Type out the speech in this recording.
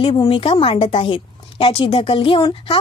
भूमिका मांडत आहेत. याची दखल घेऊन हा.